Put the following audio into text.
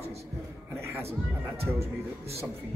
And it hasn't, and that tells me that there's something.